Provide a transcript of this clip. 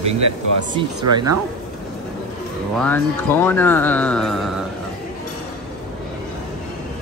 Being led to our seats right now. One corner.